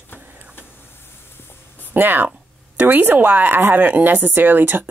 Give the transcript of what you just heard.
Now, the reason why I haven't necessarily